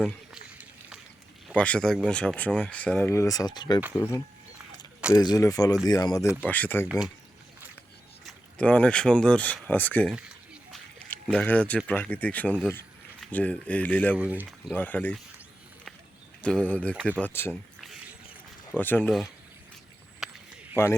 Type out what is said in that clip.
পাশে থাকবেন সবসময়, চ্যানেল হলে সাবস্ক্রাইব করবেন, পেজ হলে ফলো দিয়ে আমাদের পাশে থাকবেন। তো অনেক সুন্দর আজকে দেখা যাচ্ছে প্রাকৃতিক সুন্দর যে এই লীলাভূমি নোয়াখালী। তো দেখতে পাচ্ছেন প্রচণ্ড পানি।